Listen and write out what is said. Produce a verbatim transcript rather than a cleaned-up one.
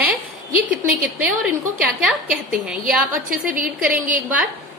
ये कितने कितने और इनको क्या क्या कहते हैं, ये आप अच्छे से रीड करेंगे एक बार।